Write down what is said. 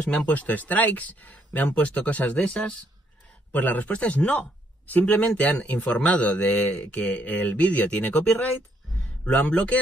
Me han puesto strikes, me han puesto cosas de esas. Pues la respuesta es no. Simplemente han informado de que el vídeo tiene copyright, lo han bloqueado.